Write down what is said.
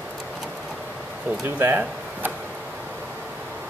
So we'll do that.